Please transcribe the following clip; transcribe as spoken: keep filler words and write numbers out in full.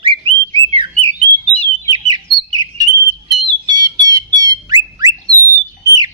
(no speech)